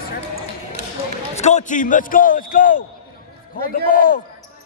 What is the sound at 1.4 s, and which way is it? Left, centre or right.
Speech, left.